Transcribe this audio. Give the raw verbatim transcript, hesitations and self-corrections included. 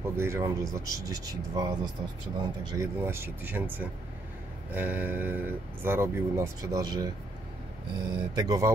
Podejrzewam, że za trzydzieści dwa został sprzedany, także jedenaście tysięcy e, zarobił na sprzedaży e, tego wału.